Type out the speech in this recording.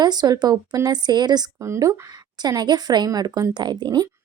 ಸ್ವಲ್ಪ ಉಪ್ಪನ್ನು ಸೇರಿಸ್ಕೊಂಡು ಚೆನ್ನಾಗಿ ಫ್ರೈ ಮಾಡ್ಕೊತಾ ಇದ್ದೀನಿ.